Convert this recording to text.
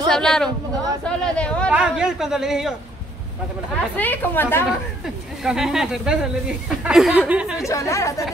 Se hablaron. No, solo de hola. Ah, bien, cuando le dije yo. Ah, sí, como andaba. Pásame una cerveza, le dije.